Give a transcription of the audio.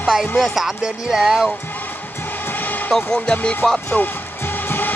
ไปเมื่อ3 เดือนที่แล้ว ก็คงจะมีความสุข